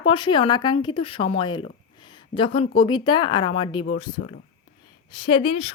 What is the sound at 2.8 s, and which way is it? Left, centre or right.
A woman's voice, centre.